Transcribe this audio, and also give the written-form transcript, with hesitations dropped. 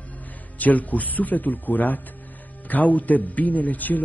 Cel cu sufletul curat caută binele celor.